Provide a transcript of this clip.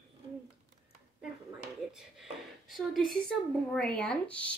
Never mind it. So this is a branch.